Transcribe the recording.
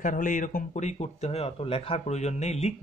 হলে এরকম করেই করতে হয়, অত লেখার প্রয়োজন নেই। লিখ।